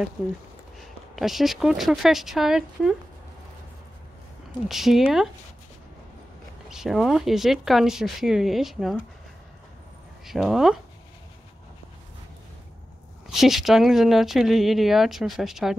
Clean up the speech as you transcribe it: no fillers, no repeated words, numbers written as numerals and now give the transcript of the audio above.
Das ist gut zum Festhalten. Und hier. So, ihr seht gar nicht so viel wie ich, ne? So. Die Stangen sind natürlich ideal zum Festhalten.